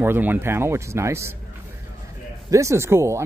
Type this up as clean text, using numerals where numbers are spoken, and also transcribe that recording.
More than one panel, which is nice. This is cool. I